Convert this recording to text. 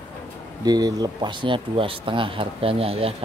Dilepasnya 2,5 harganya ya.